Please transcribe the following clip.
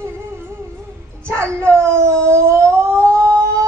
Calon.